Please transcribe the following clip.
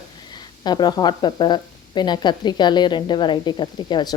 அப்புறம் hot pepper, பின்ன கத்திரிக்காயிலே 2 variety கத்திரிக்காய் வச்சு.